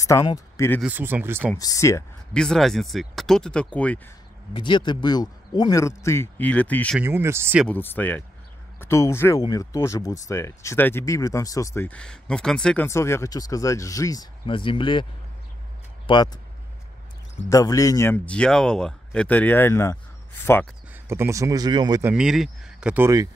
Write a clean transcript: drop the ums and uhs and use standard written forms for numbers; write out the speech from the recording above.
Станут перед Иисусом Христом все, без разницы, кто ты такой, где ты был, умер ты или ты еще не умер, все будут стоять. Кто уже умер, тоже будет стоять. Читайте Библию, там все стоит. Но в конце концов я хочу сказать, жизнь на земле под давлением дьявола — это реально факт. Потому что мы живем в этом мире, который